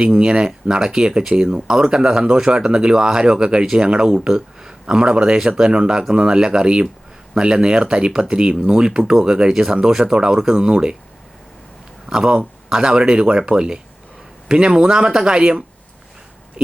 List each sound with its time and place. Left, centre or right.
0.0 s speech: right
12.0 s speech: centre